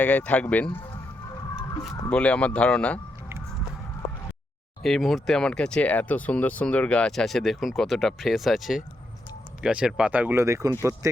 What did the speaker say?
জায়গায় থাকবেন বলে আমার ধারণা। এই মুহূর্তে আমার কাছে এত সুন্দর সুন্দর গাছ আছে, দেখুন কতটা ফ্রেশ আছে। গাছের পাতাগুলো দেখুন, প্রত্যেক।